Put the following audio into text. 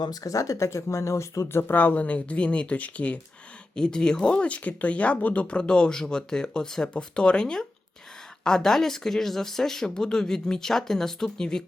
Вам сказати, так як в мене ось тут заправлених дві ниточки і дві голочки, то я буду продовжувати оце повторення. А далі, скоріш за все, що буду відмічати наступні.